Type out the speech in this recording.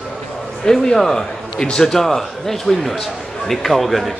Here we are in Zadar. There's Wingnut, Nick Colgan.